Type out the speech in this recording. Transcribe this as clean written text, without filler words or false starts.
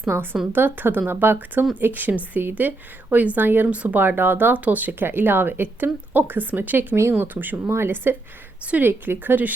Esnasında tadına baktım. Ekşimsiydi. O yüzden yarım su bardağı daha toz şeker ilave ettim. O kısmı çekmeyi unutmuşum maalesef. Sürekli karıştırdım.